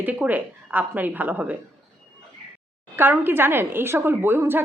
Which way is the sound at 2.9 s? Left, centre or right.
Right.